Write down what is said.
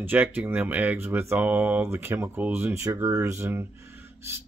Injecting them eggs with all the chemicals and sugars and